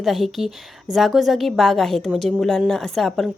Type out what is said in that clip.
आहे की जागोजागी बाग आहेत, म्हणजे मुलांना असं आपण.